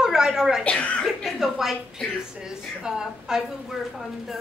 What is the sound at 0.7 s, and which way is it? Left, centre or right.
Speech, left.